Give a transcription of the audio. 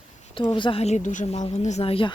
То взагалі дуже мало. Не знаю, я.